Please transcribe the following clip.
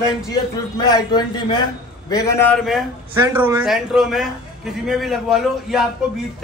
चाहिए स्विफ्ट में, i20 में, वेगनआर में, सेंट्रो में, किसी में भी लगवा लो। ये आपको 20।